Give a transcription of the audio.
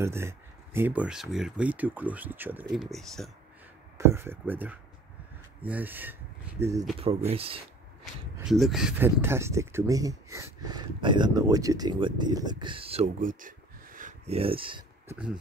The neighbors, we are way too close to each other anyway, so perfect weather. Yes, this is the progress. It looks fantastic to me. I don't know what you think, but it looks so good. Yes.